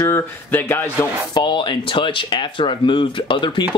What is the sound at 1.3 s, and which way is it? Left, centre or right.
Speech, left.